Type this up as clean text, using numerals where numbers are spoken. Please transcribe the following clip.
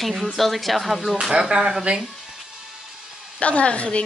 Dat ik zou gaan vloggen. Welk harige ding? Dat harige ding.